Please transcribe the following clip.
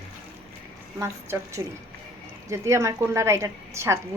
মাছ চচ্চড়ি। যদিও আমার কন্যারা এটা স্বাদ।